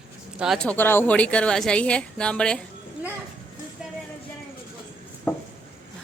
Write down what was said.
તો આ છોકરાઓ હોળી કરવા જાય છે ગામડે.